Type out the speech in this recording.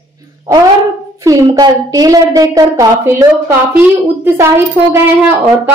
और फिल्म का ट्रेलर देखकर काफी लोग काफी उत्साहित हो गए हैं और।